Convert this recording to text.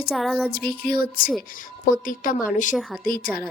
চারা গাছ বিক্রি হচ্ছে, প্রত্যেকটা মানুষের হাতেই চারা।